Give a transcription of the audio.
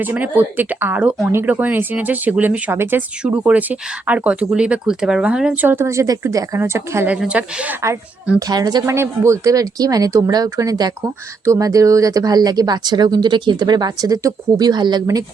আছে, মানে প্রত্যেকটা আরও অনেক রকমের মেশিন আছে, সেগুলো আমি সবে জাস্ট শুরু করেছি, আর কতগুলোই বা খুলতে পারবো। ভাবলাম চলো তোমাদের সাথে একটু দেখানো যাক, খেলানো যাক। আর খেলানো যাক মানে বলতে পারি কি, মানে তোমরাও একটুখানি দেখো, তোমাদেরও যাতে ভালো লাগে, বাচ্চারাও কিন্তু এটা খেলতে পারে, বাচ্চাদের তো খুবই ভালো লাগে মানে।